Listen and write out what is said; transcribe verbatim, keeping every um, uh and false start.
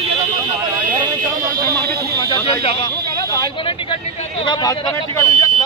मान सम्मान की छूट ना जेल जाएगा। भाजपा ने टिकट नहीं दिया, भाजपा ने टिकट।